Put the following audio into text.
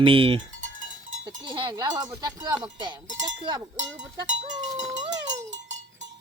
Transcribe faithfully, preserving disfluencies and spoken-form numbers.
มี ตะกี้แห้งแล้วเฮ้ยบ่จักเครือบักแตงบ่จักเครือบักอื้อบ่จักกุ้ย